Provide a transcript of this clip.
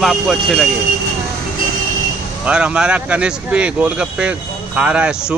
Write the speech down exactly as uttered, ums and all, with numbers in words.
आपको अच्छे लगे। और हमारा कनिष्क भी गोलगप्पे खा रहा है।